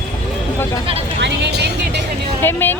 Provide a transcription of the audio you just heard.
बघा. आणि हे मेन गेट आहे. हे मेन.